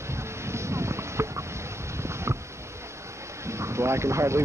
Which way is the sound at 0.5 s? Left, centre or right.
Right.